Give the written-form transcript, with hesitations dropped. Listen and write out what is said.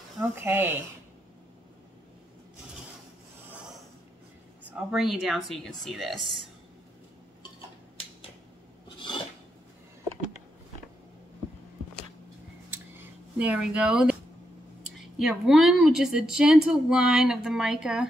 Okay. So I'll bring you down so you can see this. There we go. You have one with just a gentle line of the mica.